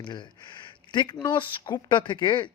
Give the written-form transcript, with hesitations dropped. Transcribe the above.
নিলেন। টেকনো স্কুপটা থেকে।